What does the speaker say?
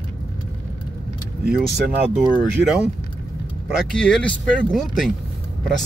E o senador Girão, para que eles perguntem para